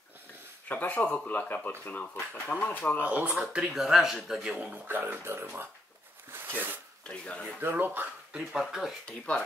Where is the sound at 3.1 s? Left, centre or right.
Right.